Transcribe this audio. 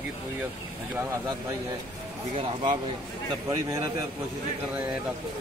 पूरी और आज़ाद भाई हैं, दीगर अहबाब हैं, सब बड़ी मेहनत और कोशिशें कर रहे हैं। डॉक्टर।